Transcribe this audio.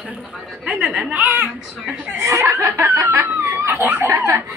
Ay, nan anak.